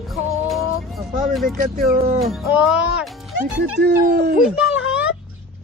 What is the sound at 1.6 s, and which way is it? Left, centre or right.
Speech, right.